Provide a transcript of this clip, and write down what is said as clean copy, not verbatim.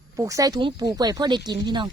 ปลูกใส่ถุงปลูกไว้พอได้กินพี่น้อง